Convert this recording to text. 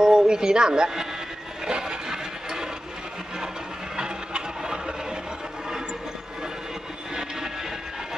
Uy tín hẳn đấy.